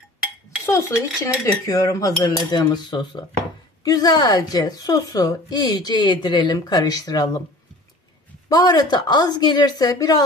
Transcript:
Sosu içine döküyorum, hazırladığımız sosu. Güzelce sosu iyice yedirelim, karıştıralım. Baharatı az gelirse biraz